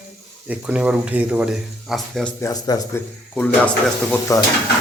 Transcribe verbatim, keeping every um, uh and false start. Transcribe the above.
এক্ষুনি আবার উঠে যেতে পারে। আস্তে আস্তে আস্তে আস্তে করলে আস্তে আস্তে করতে হয়।